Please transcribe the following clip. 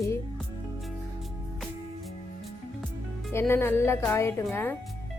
எண்ணெய் நல்லா காயட்டுங்க.